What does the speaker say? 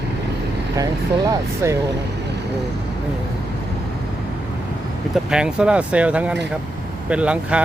แผงโซลาร์เซลล์นะโอ้โหนี่ มีแต่แผงโซลาร์เซลล์ทั้งนั้นนะครับ เป็นหลังคา